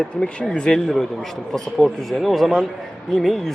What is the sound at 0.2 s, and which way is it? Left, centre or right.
Speech, centre.